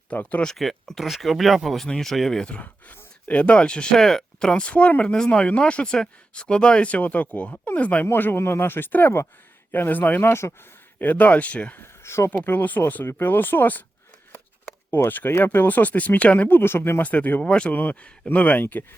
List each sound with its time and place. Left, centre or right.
0.1 s speech: centre
0.4 s speech: centre; by 10.5 s left
11.0 s speech: left
12.0 s speech: left
12.3 s speech: left
14.8 s speech: left